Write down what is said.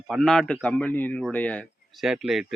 பன்னாட்டு கம்பெனியினுடைய சேட்டலைட்டு.